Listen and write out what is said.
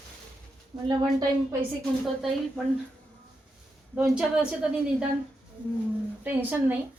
म्हणलं one time पैसे गुंतवता येईल, पण 2-4 वर्ष तरी निदान टेन्शन नाही.